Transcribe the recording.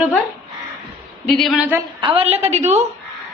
बरोबर दीदी म्हणा, चल आवरलं का दिदू?